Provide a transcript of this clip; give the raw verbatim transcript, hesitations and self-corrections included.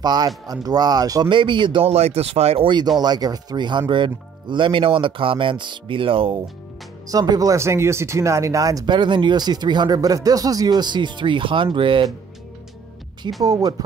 five Andrade. But maybe you don't like this fight or you don't like it for three hundred. Let me know in the comments below. Some people are saying U F C two ninety-nine is better than U F C three hundred, but if this was U F C three hundred, people would